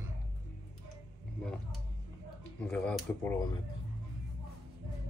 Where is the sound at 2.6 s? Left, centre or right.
Centre.